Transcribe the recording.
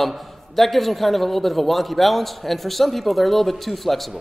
That gives them kind of a little bit of a wonky balance, and for some people, they're a little bit too flexible.